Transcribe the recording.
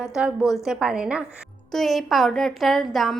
তো আর বলতে পারে না। তো এই পাউডারটার দাম।